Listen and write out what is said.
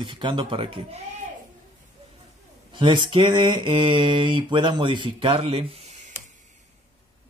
Modificando para que les quede y puedan modificarle.